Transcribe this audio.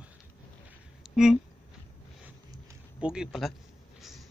Pogi pala.